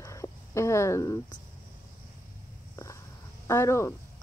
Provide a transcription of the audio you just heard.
And I don't.